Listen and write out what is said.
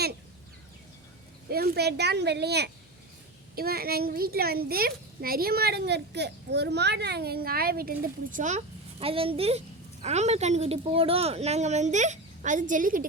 இவன் பேர் தான் வெள்ளையன். இவன் எங்கள் வீட்டில் வந்து நிறைய மாடுங்க இருக்குது. ஒரு மாடு நாங்கள் எங்கள் ஆயா வீட்டிலேருந்து பிடிச்சோம். அது வந்து ஆம்பளை கன்றுக்குட்டி போடும். நாங்கள் வந்து அது ஜல்லிக்கட்டு.